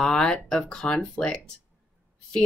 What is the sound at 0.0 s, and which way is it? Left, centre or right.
Speech, centre.